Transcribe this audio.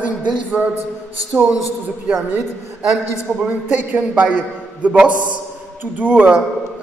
Having delivered stones to the pyramid, and is probably taken by the boss to do a